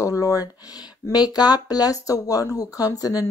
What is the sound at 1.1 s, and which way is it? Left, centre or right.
Speech, left.